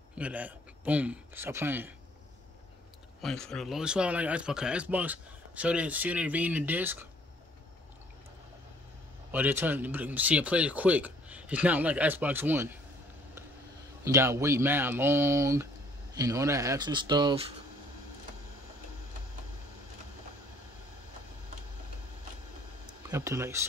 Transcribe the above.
Look at that. Boom. Stop playing. Waiting for the load. That's why I like Xbox. Xbox, so they see they reading the disc. But they turn, see it plays quick. It's not like Xbox One. You gotta wait mad long and all that extra stuff. Up to like